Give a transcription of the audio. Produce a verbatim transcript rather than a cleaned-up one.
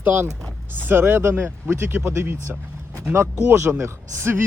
Стан зсередини, ви тільки подивіться. На кожаних світ.